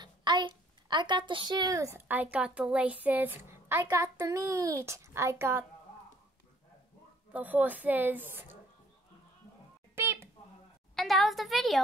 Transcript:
I got the shoes. I got the laces. I got the meat. I got the horses. Beep. And that was the video.